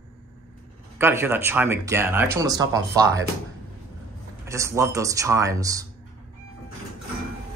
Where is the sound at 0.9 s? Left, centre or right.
Centre.